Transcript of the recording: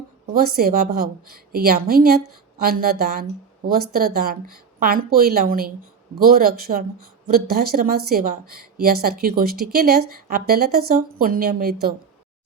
व सेवाभाव. या महिन्यात अन्नदान, वस्त्रदान, पाणपोई लावणे, गोरक्षण, वृद्धाश्रमात सेवा यासारखी गोष्टी केल्यास आपल्याला त्याचं पुण्य मिळतं.